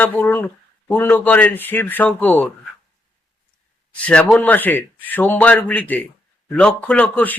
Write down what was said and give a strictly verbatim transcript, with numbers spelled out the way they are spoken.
পূরণ পূর্ণ করেন শিবশঙ্কর। শ্রাবণ মাসের সোমবারগুলিতে লক্ষ লক্ষ।